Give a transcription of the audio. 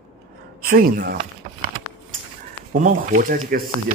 所以呢，我们活在这个世界。